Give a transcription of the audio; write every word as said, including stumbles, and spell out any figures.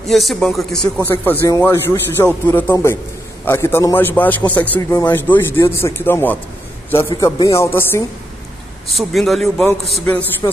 E esse banco aqui você consegue fazer um ajuste de altura também. Aqui tá no mais baixo, consegue subir mais dois dedos aqui da moto. Já fica bem alto assim, subindo ali o banco, subindo a suspensão.